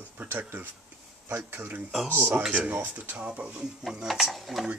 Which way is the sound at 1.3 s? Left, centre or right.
Right.